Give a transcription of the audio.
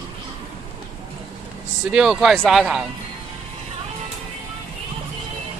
16块砂糖。